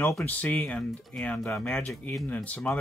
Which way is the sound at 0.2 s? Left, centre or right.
Left.